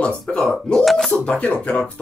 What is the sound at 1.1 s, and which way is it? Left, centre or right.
Speech, left.